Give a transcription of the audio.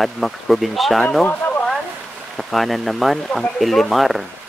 Admax Probinsyano. Sa kanan naman ang Elemar.